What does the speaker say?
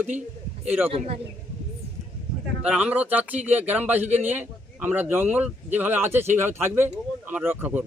এইরকম। তারা আমরা চাচ্ছি যে গ্রামবাসীকে নিয়ে আমরা জঙ্গল যেভাবে আছে সেইভাবে থাকবে, আমরা রক্ষা করব।